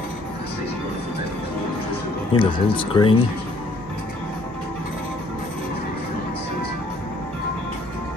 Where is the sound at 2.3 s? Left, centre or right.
Centre.